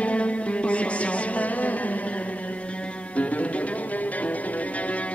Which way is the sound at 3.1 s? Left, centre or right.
Left.